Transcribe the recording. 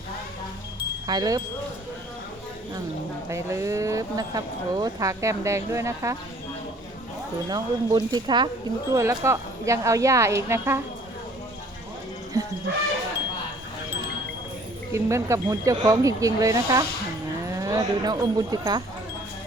I love ไป love นะครับโอ้ทาแก้มแดงด้วยนะคะ ดูน้องอุ้มบุญสิคะกินกล้วยแล้วก็ยังเอาหญ้าอีกนะคะ กินเหมือนกับหุ่นเจ้าของจริง ๆ เลยนะคะ ดูน้องอุ้มบุญสิคะ